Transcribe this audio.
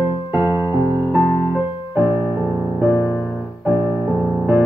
(no speech)